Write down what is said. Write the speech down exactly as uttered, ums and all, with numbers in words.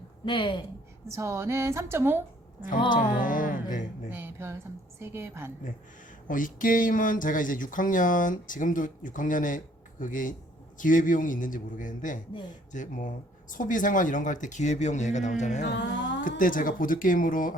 네. 저는 삼 점 오. 삼 점 오. 아, 네, 네. 네, 별 세 개 반. 어, 이 게임은 제가 이제 육 학년, 지금도 육 학년에 그게 기회비용이 있는지 모르겠는데 네. 이제 뭐 소비 생활 이런 거 할 때 기회비용 얘기가 음. 나오잖아요. 아. 그때 제가 보드게임으로.